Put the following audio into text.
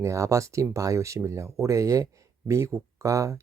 네, 아바스틴 바이오시밀러 올해의 미국과